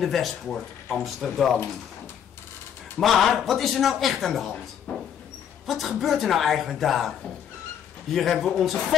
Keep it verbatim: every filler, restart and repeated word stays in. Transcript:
De Westpoort, Amsterdam. Maar wat is er nou echt aan de hand? Wat gebeurt er nou eigenlijk daar? Hier hebben we onze